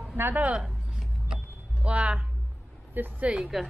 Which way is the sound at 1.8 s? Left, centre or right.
Right.